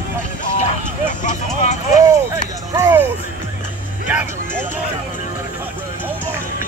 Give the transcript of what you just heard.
Close. Gavin, hold on. Hold on.